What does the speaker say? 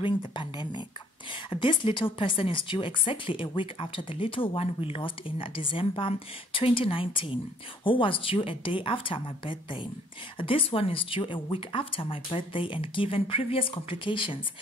The pandemic. This little person is due exactly a week after the little one we lost in December 2019, who was due a day after my birthday. This one is due a week after my birthday, and given previous complications,